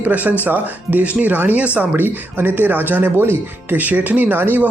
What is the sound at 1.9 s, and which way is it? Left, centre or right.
Speech, right.